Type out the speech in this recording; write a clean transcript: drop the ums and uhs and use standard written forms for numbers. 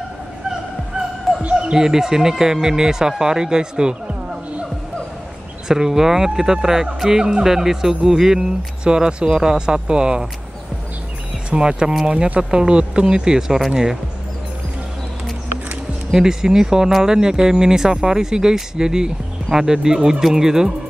Iya, di sini kayak mini safari guys tuh. Seru banget kita trekking dan disuguhin suara-suara satwa. Semacam monyet atau lutung itu ya suaranya ya. Ini di sini Faunaland ya kayak mini safari sih guys. Jadi ada di ujung gitu.